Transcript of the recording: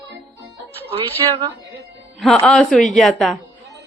હા, સુઈ ગયા હતા.